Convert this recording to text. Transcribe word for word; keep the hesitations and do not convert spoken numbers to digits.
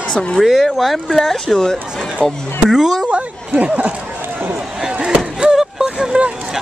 Some red, white, and black shorts, a blue and white cap, and a fucking black.